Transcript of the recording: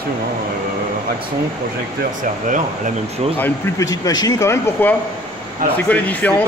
Raxon, projecteur, serveur, la même chose. Ah, une plus petite machine quand même, pourquoi? C'est quoi les différences?